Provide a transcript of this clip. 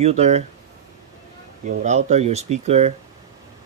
Computer, yung router, your speaker.